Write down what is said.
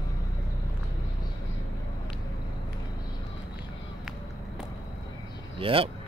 Yep.